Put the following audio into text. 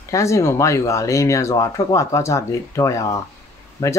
ထမ်းစင်ကိုမယူကာလင်းမြန်စွာထွက်ခွာသွားကြတော့ရာမကြ